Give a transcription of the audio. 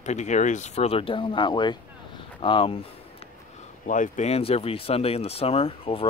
Picnic area is further down that way. Live bands every Sunday in the summer over